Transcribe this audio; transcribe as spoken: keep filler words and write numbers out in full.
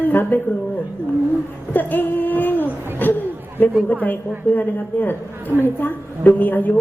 ครับแม่ครู ตัวเอง แม่ครูก็ใจครบเพื่อนนะครับเนี่ย ทำไมจ๊ะ ดูมีอายุ